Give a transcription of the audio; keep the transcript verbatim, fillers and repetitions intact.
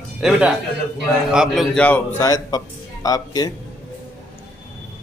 ए बेटा, आप लोग जाओ, शायद आपके।